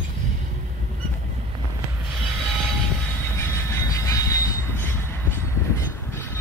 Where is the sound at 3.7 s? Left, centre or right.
Centre.